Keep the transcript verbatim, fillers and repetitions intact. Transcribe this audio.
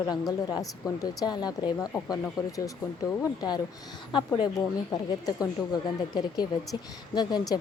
రంగులు రాసుకుంటూ చాలా ప్రేమ ఒకరినొకరు చూసుకుంటూ ఉంటారు. అప్పుడే భూమి పరిగెత్తుకుంటూ గగన్ దగ్గరికి వచ్చి గగన్.